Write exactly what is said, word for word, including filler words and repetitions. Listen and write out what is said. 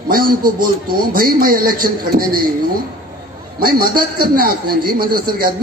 मैं उनको बोलता हूँ, भाई मैं इलेक्शन खड़ने नहीं हूँ, मैं मदद करने आता हूँ जी। मंदिर के आदमी।